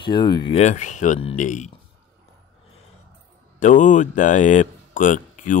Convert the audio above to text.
Seu Gersonei. Toda época que o